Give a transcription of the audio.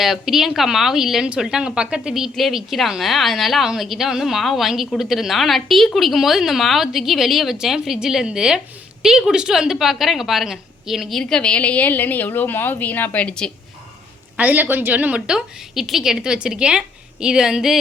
பிரியங்கா மாவு இல்லைன்னு சொல்லிட்டு அங்கே பக்கத்து வீட்டிலே விற்கிறாங்க. அதனால் அவங்கக்கிட்ட வந்து மாவு வாங்கி கொடுத்துருந்தான். நான் டீ குடிக்கும் போது இந்த மாவை தூக்கி வெளியே வச்சேன் ஃப்ரிட்ஜிலேருந்து. டீ குடிச்சிட்டு வந்து பார்க்குறேன், இங்கே பாருங்கள், எனக்கு இருக்க வேலையே இல்லைன்னு எவ்வளோ மாவு வீணாக போயிடுச்சு. அதில் கொஞ்சோண்டு மட்டும் இட்லிக்கு எடுத்து வச்சுருக்கேன். இது வந்து.